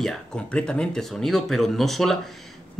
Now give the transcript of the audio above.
Completamente el sonido, pero no solo.